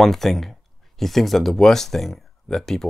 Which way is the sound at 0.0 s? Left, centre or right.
Centre.